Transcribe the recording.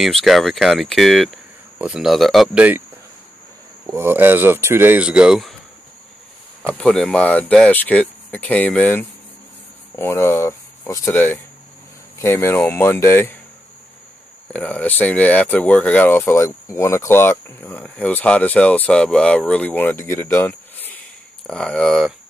Team Scaford County Kid with another update. Well, as of 2 days ago, I put in my dash kit. It came in on, what's today? Came in on Monday. And that same day after work, I got off at like 1 o'clock. It was hot as hell outside, but I really wanted to get it done. I